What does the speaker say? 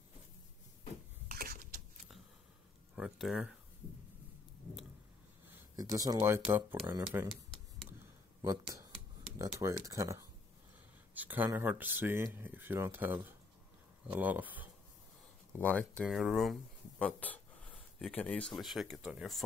Right there. It doesn't light up or anything, but that way it's kind of hard to see if you don't have a lot of light in your room, but you can easily check it on your phone.